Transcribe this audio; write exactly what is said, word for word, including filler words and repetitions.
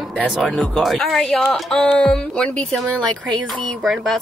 That's our new car. All right, y'all. Um, we're gonna be filming like crazy. We're about